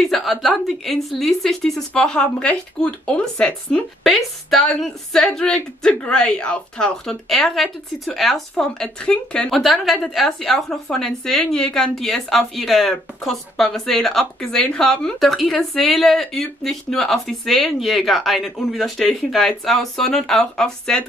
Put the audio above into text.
Dieser Atlantikinsel ließ sich dieses Vorhaben recht gut umsetzen, bis dann Cedric the Grey auftaucht und er rettet sie zuerst vom Ertrinken und dann rettet er sie auch noch von den Seelenjägern, die es auf ihre kostbare Seele abgesehen haben. Doch ihre Seele übt nicht nur auf die Seelenjäger einen unwiderstehlichen Reiz aus, sondern auch auf Cedric.